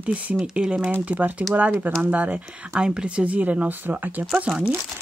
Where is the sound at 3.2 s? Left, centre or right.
Right.